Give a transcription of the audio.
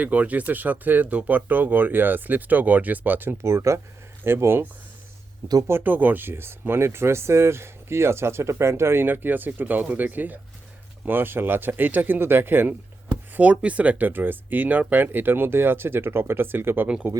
গর্জিয়াসের সাথে দোপাট্টাও, স্লিভসটাও গর্জিয়াস পাচ্ছেন পুরোটা, এবং দোপাট্টাও গর্জিয়াস। মানে ড্রেসের কি আছে? আচ্ছা, এটা প্যান্ট আর ইনার কি আছে একটু দাও তো দেখি। মাশাআল্লাহ। আচ্ছা, এইটা কিন্তু দেখেন 4 পিসের একটা dress, inner pant এটার মধ্যে আছে, যেটা টপ এটা সিল্কে পাবেন, খুবই।